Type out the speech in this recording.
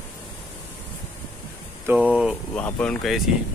तो वहाँ पर उनका एसी।